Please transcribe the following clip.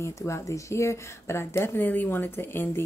Throughout this year, but I definitely wanted to end the